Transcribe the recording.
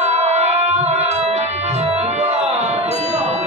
(no speech)